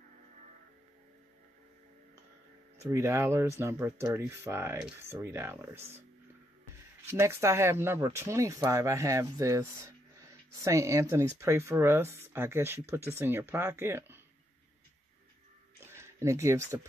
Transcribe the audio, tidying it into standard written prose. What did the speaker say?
$3, number 35, $3. Next, I have number 25. I have this St. Anthony's Pray For Us. I guess you put this in your pocket. And it gives the